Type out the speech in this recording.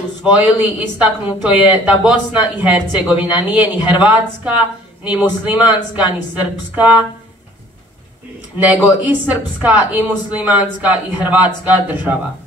Usvojili, istaknuto je da Bosna i Hercegovina nije ni hrvatska, ni muslimanska, ni srpska, nego i srpska, i muslimanska, i hrvatska država.